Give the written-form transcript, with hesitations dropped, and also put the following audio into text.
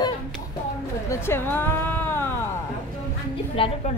Nó chém à.